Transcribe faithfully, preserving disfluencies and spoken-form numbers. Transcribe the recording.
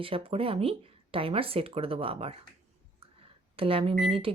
হিসাব করে আমি টাইমার সেট করে দেবো আবার। তাহলে আমি মিনিটে।